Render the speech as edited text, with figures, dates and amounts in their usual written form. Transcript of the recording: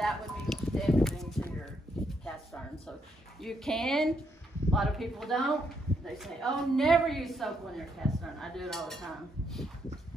That would be damaging to your cast iron. So you can, a lot of people don't. They say, oh, never use soap on your cast iron. I do it all the time.